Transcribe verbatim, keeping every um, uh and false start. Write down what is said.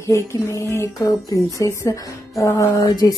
है कि मैं एक प्रिंसेस जैसी।